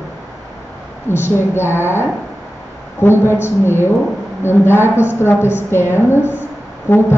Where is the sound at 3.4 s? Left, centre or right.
Left.